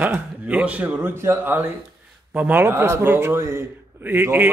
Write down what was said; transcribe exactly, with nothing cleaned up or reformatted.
Još je vruća, ali... Pa malo pre smo dobro i... I, i,